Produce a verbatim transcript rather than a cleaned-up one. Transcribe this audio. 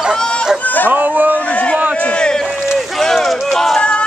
Whole world is watching.